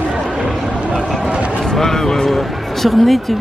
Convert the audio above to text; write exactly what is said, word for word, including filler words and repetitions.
Ouais, ouais, ouais. Journée du